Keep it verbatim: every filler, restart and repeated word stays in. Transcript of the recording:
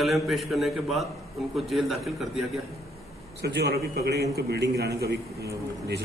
में पेश करने के बाद उनको जेल दाखिल कर दिया गया है। सर, जो आरोपी पकड़े गए उनको बिल्डिंग गिराने का भी।